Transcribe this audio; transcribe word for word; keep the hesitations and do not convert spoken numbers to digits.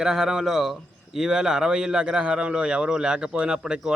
అగ్రహారంలో ఈవేళ అరవై ఇళ్ళ అగ్రహారంలో ఎవరూ లేకపోయినప్పటికీ.